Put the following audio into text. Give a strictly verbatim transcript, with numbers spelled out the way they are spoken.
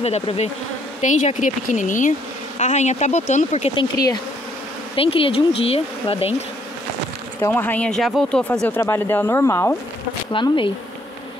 Vai dar pra ver. Tem já cria pequenininha. A rainha tá botando porque tem cria, tem cria de um dia lá dentro. Então a rainha já voltou a fazer o trabalho dela normal lá no meio.